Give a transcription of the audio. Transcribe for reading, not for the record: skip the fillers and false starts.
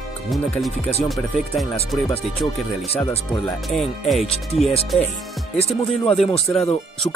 Con una calificación perfecta en las pruebas de choque realizadas por la NHTSA, este modelo ha demostrado su